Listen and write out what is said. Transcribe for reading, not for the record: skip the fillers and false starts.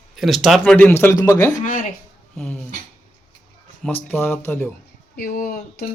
ಏನು ಸ್ಟಾರ್ಟ್ ಮಾಡಿ ಮಸಾಲೆ ತುಂಬಾಕೆ? ಹಾಂ ರೀ. ಹ್ಞೂ, ಮಸ್ತ್ ಆಗತ್ತ ಅಲ್ಲಿ ಅವು. ಇವು.